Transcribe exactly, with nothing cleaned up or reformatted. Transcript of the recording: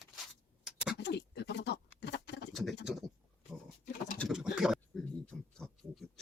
그 벽에서부터 그 탁자까지. 이천 대 이천 어, 이천백오십. 크게 일, 이, 삼, 사, 오, 육,